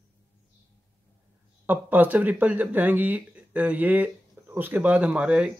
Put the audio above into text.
अब positive ripple जब जाएंगी ये, उसके बाद हमारे